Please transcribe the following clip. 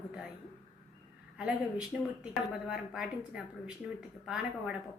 తగ్గుతాయి. అలాగే విష్ణుమూర్తికి బుధవారం పాటించినప్పుడు విష్ణుమూర్తికి పానకం వడపప్పు.